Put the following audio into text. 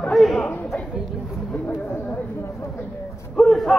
はい。